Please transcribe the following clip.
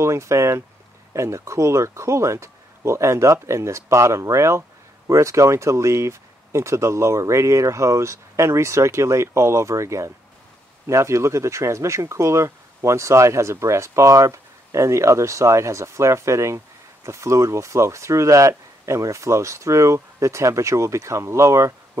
Cooling fan, and the cooler coolant will end up in this bottom rail where it's going to leave into the lower radiator hose and recirculate all over again. Now if you look at the transmission cooler, one side has a brass barb and the other side has a flare fitting. The fluid will flow through that, and when it flows through, the temperature will become lower.